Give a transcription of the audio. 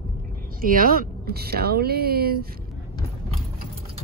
Yup, sure is.